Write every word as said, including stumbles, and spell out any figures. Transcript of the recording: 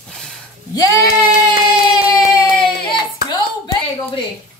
Yay! Let's go back over there.